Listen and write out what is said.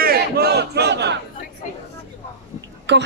Zjednoczona!